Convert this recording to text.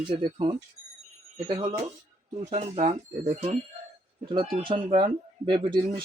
যে দেখুন, এটা হলো তুলসান ব্র্যান্ড। এ দেখুন, এটা হলো তুলসান brand baby drill.